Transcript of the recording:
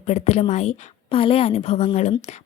പ്പെടുത്തലുമായി പല അനുഭവങ്ങളും.